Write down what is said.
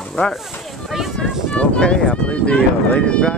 Right. Are you first? Okay, I believe the ladies.